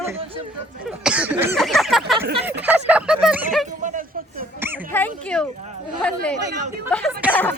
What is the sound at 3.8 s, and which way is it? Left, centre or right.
Speech, right.